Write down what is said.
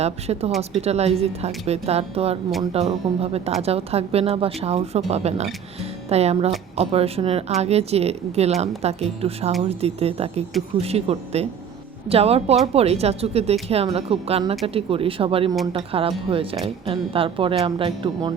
সে তো হসপিটালাইজই থাকবে, তার তো আর মনটা ওরকমভাবে তাজাও থাকবে না বা সাহসও পাবে না। তাই আমরা অপারেশনের আগে যে গেলাম তাকে একটু সাহস দিতে, তাকে একটু খুশি করতে। যাওয়ার পর পরই চাচুকে দেখে আমরা খুব কান্নাকাটি করি, সবারই মনটা খারাপ হয়ে যায়। অ্যান্ড তারপরে আমরা একটু মন